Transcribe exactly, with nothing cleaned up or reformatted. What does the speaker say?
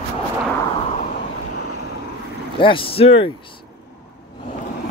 That's serious.